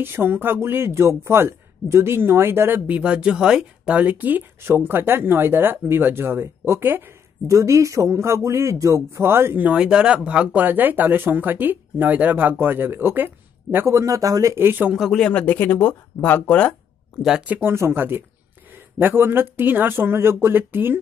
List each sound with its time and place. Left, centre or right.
0.0 s speech: right
3.0 s speech: centre
7.4 s speech: right
9.6 s speech: centre
13.9 s speech: right
14.6 s speech: right
15.0 s speech: centre
17.2 s speech: centre
17.6 s speech: right